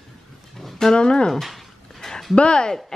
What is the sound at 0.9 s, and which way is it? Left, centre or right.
Speech, left.